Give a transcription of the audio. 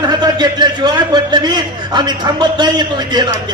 हातात घेतल्याशिवाय फडणवीस आम्ही थांबत नाही, तुम्ही ध्यानात घ्या.